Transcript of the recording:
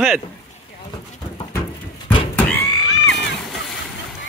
Ahead.